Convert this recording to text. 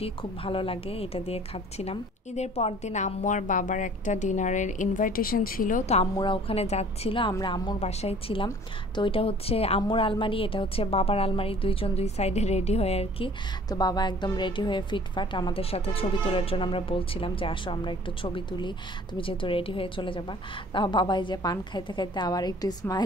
খুব ভালো লাগে, এটা দিয়ে খাচ্ছিলাম। ঈদের পরদিন আম্মু আর বাবার একটা ডিনারের ইনভাইটেশন ছিল, তো আম্মুরা ওখানে যাচ্ছিল, আমরা আম্মুর বাসায় ছিলাম। তো এটা হচ্ছে আম্মুর আলমারি, এটা হচ্ছে বাবার আলমারি, দুইজন দুই সাইডে রেডি হয় আর কি। তো বাবা একদম রেডি হয়ে ফিটফাট আমাদের সাথে ছবি তোলার জন্য আমরা বলছিলাম যে আসো আমরা একটু ছবি তুলি, তুমি যেহেতু রেডি হয়ে চলে যাবা। তাও বাবাই যে পান খাইতে খাইতে আবার একটু স্মাইল।